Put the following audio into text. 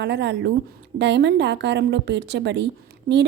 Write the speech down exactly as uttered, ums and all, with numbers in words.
పాలరాళ్ళు diamond ఆకారంలో పేర్చబడి. నీడ.